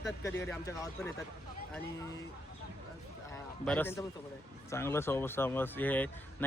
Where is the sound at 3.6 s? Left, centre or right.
Centre.